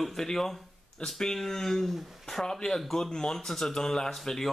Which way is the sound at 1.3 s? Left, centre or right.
Centre.